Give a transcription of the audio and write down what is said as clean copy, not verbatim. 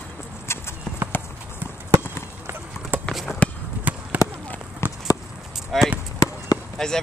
All right. Has